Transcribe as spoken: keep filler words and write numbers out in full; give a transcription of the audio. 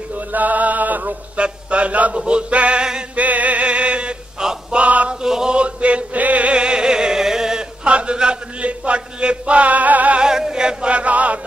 रुखसत तलब हुसैन से अब्बास होते थे, हजरत लिपट लिपट के बरादर।